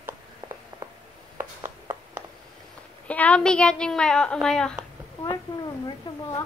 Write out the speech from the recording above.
And I'll be getting my where's my reversible?